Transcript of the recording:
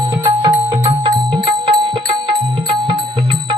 (no speech)